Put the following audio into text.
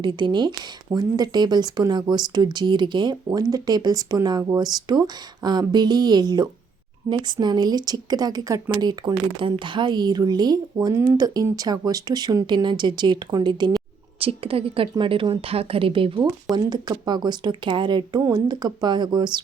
ಇದ್ದೀನಿ. 1 table spoon ಆಗುವಷ್ಟು ಜೀರಿಗೆ, 1 ಟೇಬಲ್ ಸ್ಪೂನ್ ಆಗುವಷ್ಟು ಬಿಳಿ ಎಳ್ಳು. ನೆಕ್ಸ್ಟ್ ನಾನಿಲ್ಲಿ ಚಿಕ್ಕದಾಗಿ ಕಟ್ ಮಾಡಿ ಇಟ್ಕೊಂಡಿದ್ದಂತಹ ಈರುಳ್ಳಿ, 1 ಇಂಚ್ ಆಗುವಷ್ಟು ಶುಂಠಿನ ಜಜ್ಜಿ ಇಟ್ಕೊಂಡಿದ್ದೀನಿ. ಚಿಕ್ಕದಾಗಿ ಕಟ್ ಮಾಡಿರುವಂತಹ ಕರಿಬೇವು, 1 ಕಪ್ ಆಗುವಷ್ಟು ಕ್ಯಾರೆಟು, 1 ಕಪ್ ಆಗುವಷ್ಟು.